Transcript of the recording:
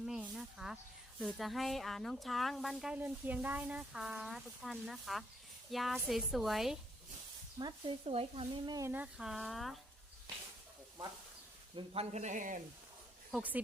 แม่นะคะ หรือจะให้น้องช้างบ้านใกล้เรือนเคียงได้นะคะ ทุกท่านนะคะ ยาสวยๆ มัดสวยๆค่ะแม่ๆนะคะ 6 มัด1,000 คะแนน 60